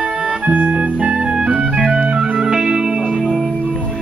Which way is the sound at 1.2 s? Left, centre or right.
Right.